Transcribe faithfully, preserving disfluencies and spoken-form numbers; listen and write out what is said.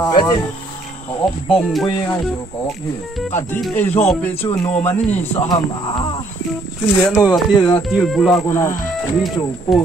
Ko op bong gui ngai chu ko op hi. Ka dip ei zo pe chu no mani sa ham a. Chun le lo ti na til bula ko na mi chu po.